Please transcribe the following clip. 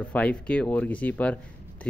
5K और किसी पर।